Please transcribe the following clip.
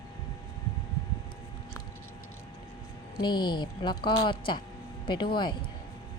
หนีบแล้วก็จัดไปด้วย